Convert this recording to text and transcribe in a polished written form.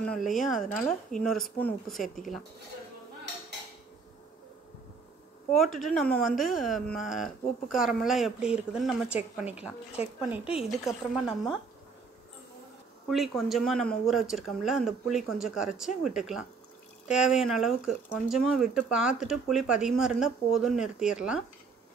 இல்லையா, அதனால் இன்னொரு ஸ்பூன் உப்பு சேர்த்திக்கலாம். போட்டுட்டு நம்ம வந்து உப்பு காரமெல்லாம் எப்படி இருக்குதுன்னு நம்ம செக் பண்ணிக்கலாம். செக் பண்ணிவிட்டு இதுக்கப்புறமா நம்ம புளி கொஞ்சமாக நம்ம ஊற வச்சுருக்கோம்ல, அந்த புளி கொஞ்சம் கரைச்சி விட்டுக்கலாம். தேவையான அளவுக்கு கொஞ்சமாக விட்டு பார்த்துட்டு புளிப்பு அதிகமாக இருந்தால் போதும்னு நிறுத்திடலாம்.